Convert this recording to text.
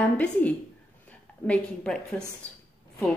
Am busy making breakfast full.